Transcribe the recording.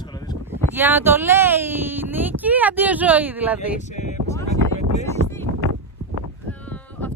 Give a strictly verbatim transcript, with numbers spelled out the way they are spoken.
Για να το λέει η Νίκη, αντίο ζωή δηλαδή.